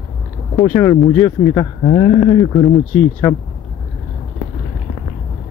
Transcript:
고생을 무지했습니다. 아이, 그놈의 지 참.